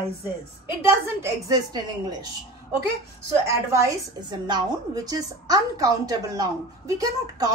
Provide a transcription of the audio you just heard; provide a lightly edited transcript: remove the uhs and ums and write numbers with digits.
It doesn't exist in English. Okay, so advice is a noun which is uncountable noun. We cannot count.